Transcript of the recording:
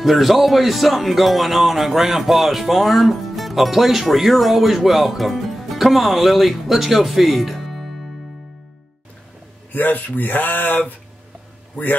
There's always something going on on Grandpa's farm, a place where you're always welcome. Come on, Lily, let's go feed. Yes, we have.